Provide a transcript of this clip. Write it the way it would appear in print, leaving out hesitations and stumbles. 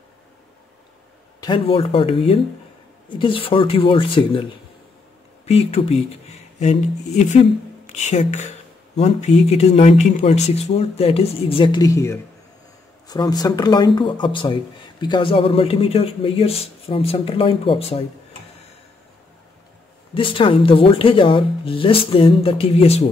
10 volt per division, it is 40 volt signal, peak to peak. And if you check one peak, it is 19.6 volt, that is exactly here, from center line to upside, because our multimeter measures from center line to upside. This time the voltage are less than the TVS voltage.